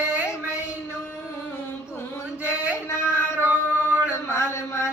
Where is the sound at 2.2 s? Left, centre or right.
Left.